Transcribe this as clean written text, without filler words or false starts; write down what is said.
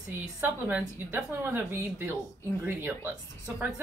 C supplements, you definitely want to read the ingredient list. So for example,